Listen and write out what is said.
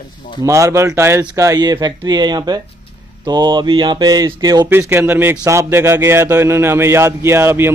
Marble tiles का ये factory है यहाँ पे। तो अभी यहाँ पे इसके ऑफिस के अंदर में एक सांप देखा गया है, तो इन्होंने हमें याद किया। अभी हम।